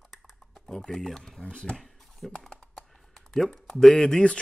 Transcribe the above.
Okay, yeah, let me see. Yep. These